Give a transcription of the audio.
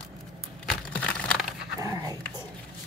All right.